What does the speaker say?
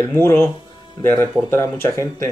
muro, de reportar a mucha gente.